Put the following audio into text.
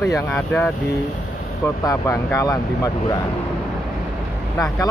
Yang ada di Kota Bangkalan di Madura. Nah, kalau